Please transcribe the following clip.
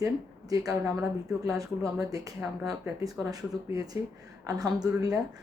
যে কারণে আমরা ভিডিও ক্লাসগুলো আমরা দেখে আমরা প্র্যাকটিস করার সুযোগ পেয়েছি, আলহামদুলিল্লাহ।